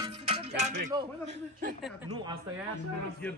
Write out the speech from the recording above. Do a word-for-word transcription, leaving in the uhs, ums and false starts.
Perfect. Nu, asta e aia pe care am pierdut.